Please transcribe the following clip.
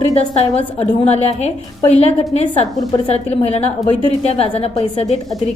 दस्तऐवज आढळून आले आहे. पहिल्या घटनेत सातपूर परिसरातील महिलांना अवैधरित्या व्याजानं पैसे देत अतिरिक्त.